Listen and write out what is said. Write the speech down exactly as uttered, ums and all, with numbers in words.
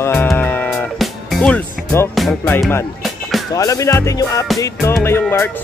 Mga tools, no, ng Flyman. So alamin natin yung update, no, ngayong March.